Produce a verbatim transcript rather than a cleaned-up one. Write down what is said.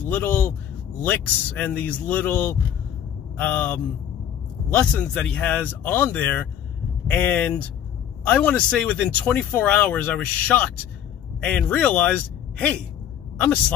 Little licks and these little um, lessons that he has on there. And I want to say within twenty-four hours, I was shocked and realized, hey, I'm a